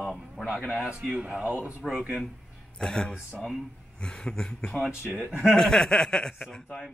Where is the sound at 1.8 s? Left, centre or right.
Centre.